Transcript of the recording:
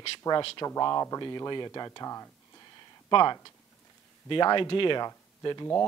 Expressed to Robert E. Lee at that time. But the idea that long